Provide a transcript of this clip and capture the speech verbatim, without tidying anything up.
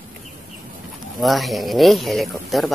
Wah, yang ini helikopter.